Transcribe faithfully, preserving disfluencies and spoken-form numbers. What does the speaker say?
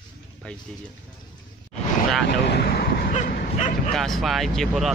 ម្ភៃនាទីទៀត សម្រាប់នៅចំការស្វាយជាពលរដ្ឋ។